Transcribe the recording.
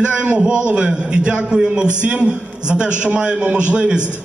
Схиляємо голови і дякуємо всім за те, що маємо можливість.